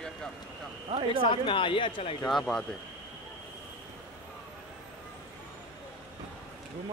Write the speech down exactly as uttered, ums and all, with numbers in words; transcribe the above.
एक साथ में, हाँ ये अच्छा लगेगा। क्या बात है।